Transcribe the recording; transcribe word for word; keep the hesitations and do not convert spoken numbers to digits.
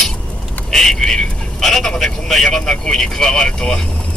エイグリル、あなたまでこんな野蛮な行為に加わるとは。